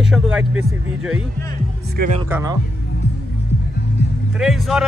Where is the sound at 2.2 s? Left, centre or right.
Centre.